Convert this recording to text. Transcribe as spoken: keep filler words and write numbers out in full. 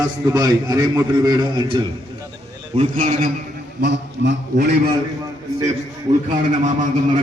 Dubai, അരയമൂട്ടിൽ വീട്, അഞ്ചൽ. ഉദ്ഘാടനം മ- മ- വോളിബോളിന്റെ ഉദ്ഘാടന മാമാങ്കം.